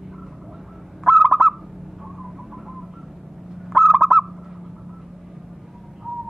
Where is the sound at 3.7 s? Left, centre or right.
Centre.